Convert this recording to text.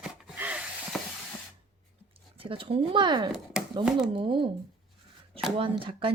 제가 정말 너무너무 좋아하는 작가님.